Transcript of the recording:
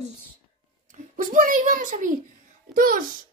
Pues bueno, hoy vamos a abrir dos.